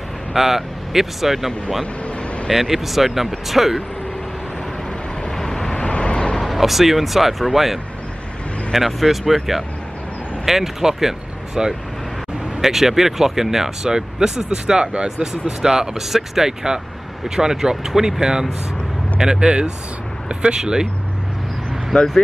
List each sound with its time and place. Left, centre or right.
0.3 s speech: centre
5.3 s vehicle: centre
5.8 s vehicle: left
6.4 s speech: centre
19.4 s speech: right
21.9 s speech: centre